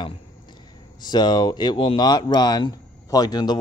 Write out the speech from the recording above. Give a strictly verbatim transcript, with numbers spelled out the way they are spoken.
So it will not run plugged into the